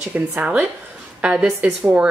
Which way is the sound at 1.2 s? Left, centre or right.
Centre.